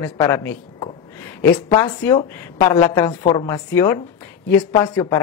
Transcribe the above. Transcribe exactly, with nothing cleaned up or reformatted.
Para México, espacio para la transformación y espacio para